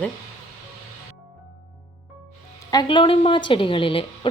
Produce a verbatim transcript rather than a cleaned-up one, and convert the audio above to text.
Aglaonema ചെടികളിൽ.